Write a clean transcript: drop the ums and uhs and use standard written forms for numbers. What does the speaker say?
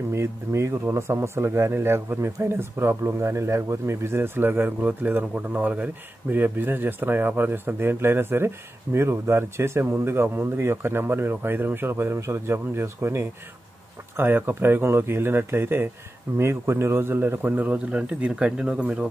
మీకు రుణ సమస్యలు కానీ, లేకపోతే మీ ఫైనాన్స్ ప్రాబ్లం కానీ, లేకపోతే మీ బిజినెస్లో కానీ గ్రోత్ లేదనుకుంటున్న వాళ్ళు కానీ, మీరు ఏ బిజినెస్ చేస్తున్నా, వ్యాపారం చేస్తున్నా, దేంట్లో అయినా సరే మీరు దాన్ని చేసే ముందుగా ఈ యొక్క నెంబర్ని మీరు ఒక 5 నిమిషాలు 10 నిమిషాలు జపం చేసుకొని ఆ యొక్క ప్రయోగంలోకి వెళ్ళినట్లయితే మీకు కొన్ని రోజులు అంటే దీన్ని కంటిన్యూగా మీరు.